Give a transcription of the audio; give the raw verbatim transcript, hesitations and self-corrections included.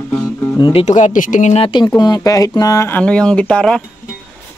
Dito ka, testingin natin kung kahit na ano yung gitara.